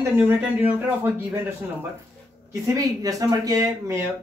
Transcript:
The numerator and denominator of a given rational number, किसी भी rational number के